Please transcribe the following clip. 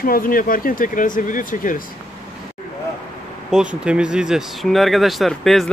Macunu yaparken tekrar size video çekeriz. Olsun, temizleyeceğiz. Şimdi arkadaşlar bezle.